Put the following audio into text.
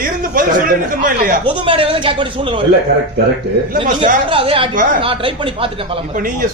இருந்து பதில் சொல்லிட்டு இருக்கணுமா இல்லையா? பொது மேடையில தான் கேட்க வேண்டிய சூழ்நிலை வருது. இல்ல, கரெக்ட் கரெக்ட். நீங்க இல்ல மாஸ்டர், சொல்ற அதே attitude நான் ட்ரை பண்ணி பார்த்துட்டேன் பல முறை. இப்ப நீங்க.